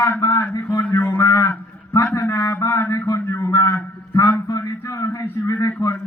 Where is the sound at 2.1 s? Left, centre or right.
Left.